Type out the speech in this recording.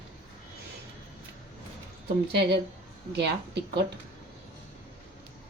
तुमच्या ह्याच्यात घ्या तिखट.